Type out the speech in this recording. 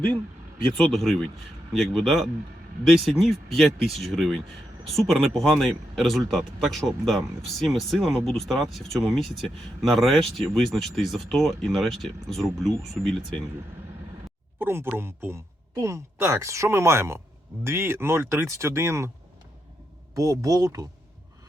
500 гривень. Якби, да, 10 днів 5 тисяч гривень. Супер непоганий результат. Так що, да, всіми силами буду старатися в цьому місяці нарешті визначитись з авто і нарешті зроблю собі ліцензію. Пум-пум-пум. Пум. Так, що ми маємо? 2.031 по болту.